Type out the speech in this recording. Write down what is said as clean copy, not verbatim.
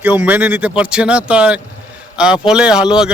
কেউ মেনে নিতে পারছে না। তাই ফলে হালুয়াঘাট।